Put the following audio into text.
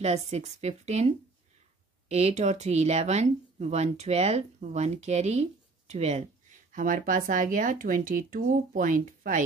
+ 6 15, 8 और 3 11, 1 12, 1 कैरी 12। हमारे पास आ गया 22.5।